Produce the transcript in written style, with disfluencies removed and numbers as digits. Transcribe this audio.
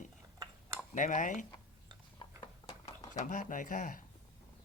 ได้ไหม สัมภาษณ์หน่อยค่ะ